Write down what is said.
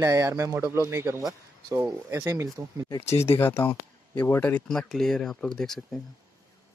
यार मैं मोटो ब्लॉग नहीं करूँगा, सो ऐसे ही मिलता हूँ। एक चीज़ दिखाता हूँ, ये वाटर इतना क्लियर है, आप लोग देख सकते हैं।